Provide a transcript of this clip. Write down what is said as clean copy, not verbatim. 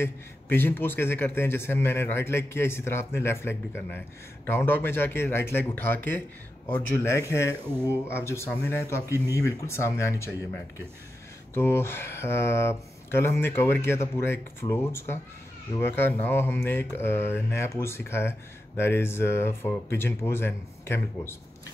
Pigeon pose कैसे करते हैं, जैसे मैंने राइट लेग किया इसी तरह आपने लेफ्ट लेग भी करना है। डाउन डॉग में जाके राइट लेग उठा के और जो लेग है वो आप जब सामने लाएँ तो आपकी नी बिल्कुल सामने आनी चाहिए मैट के। तो कल हमने कवर किया था पूरा एक फ्लो उसका योगा का। नाउ हमने एक नया पोज सिखाया है, that is for pigeon pose and camel pose.